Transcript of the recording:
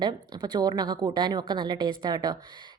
അപ്പോൾ ചോറിനൊക്കെ കൂട്ടാനും ഒക്കെ നല്ല ടേസ്റ്റാണ് കേട്ടോ.